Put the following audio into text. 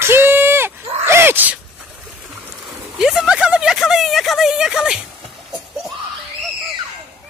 2, 3. Yüzün bakalım, yakalayın, yakalayın, yakalayın.